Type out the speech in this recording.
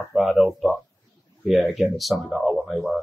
Proud of, but yeah, again, it's something that I want to